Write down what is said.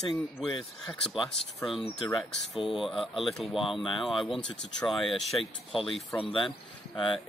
With Hexablast from Durex for a little while now. I wanted to try a shaped poly from them.